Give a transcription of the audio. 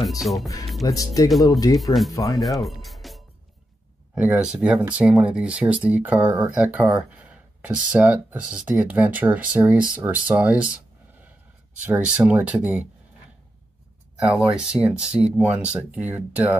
So let's dig a little deeper and find out. Hey guys, if you haven't seen one of these, here's the Ekar or Ekar cassette. This is the Adventure series or size. It's very similar to the alloy CNC ones that you'd